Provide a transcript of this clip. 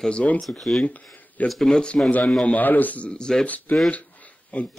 Person zu kriegen. Jetzt benutzt man sein normales Selbstbild und